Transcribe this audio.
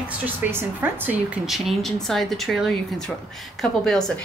Extra space in front so you can change inside the trailer. You can throw a couple bales of